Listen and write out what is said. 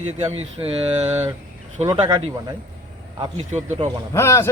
যদি আমি 16টা কাঠি বানাই, আপনি 14টাও বানাবেন। হ্যাঁ।